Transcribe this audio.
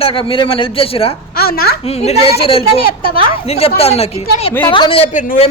మీరేమైనా హెల్ప్ చేసిరా? అవునా? మీరు చేసిరా హెల్ప్? ఇట్లనే చెప్తావా? నేను చెప్తా అన్నకి. మీరు ఇట్లనే చెప్తావా? ఇట్లనే చెప్పారు. నువ్వేం.